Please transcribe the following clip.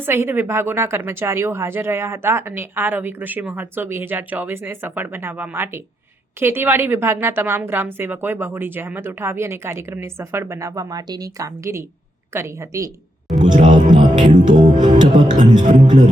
સહિત વિભાગોના કર્મચારીઓ હાજર રહ્યા હતા અને આ રવિ કૃષિ મહોત્સવ 2024ને સફળ બનાવવા માટે ખેતીવાડી વિભાગના તમામ ગ્રામ સેવકોએ બહોળી જહેમત ઉઠાવી અને કાર્યક્રમને સફળ બનાવવા માટેની કામગીરી કરી હતી. ગુજરાતના ખેડૂતો ટપક અને સ્પ્રિંકલર.